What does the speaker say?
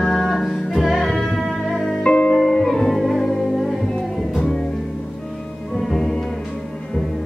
(no speech)